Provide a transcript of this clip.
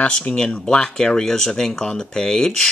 Masking in black areas of ink on the page.